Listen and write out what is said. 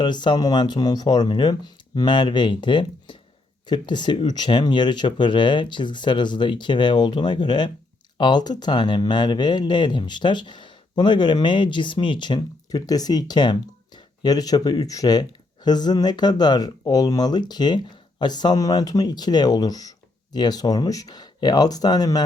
Açısal momentumun formülü Merve idi. Kütlesi 3m, yarıçapı R, çizgisel hızı da 2V olduğuna göre 6 tane Merve L demişler. Buna göre M cismi için kütlesi 2m, yarıçapı 3R, hızı ne kadar olmalı ki açısal momentumu 2L olur diye sormuş. 6 tane